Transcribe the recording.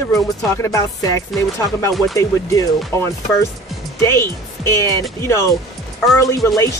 The room was talking about sex, and they were talking about what they would do on first dates and, you know, early relationships.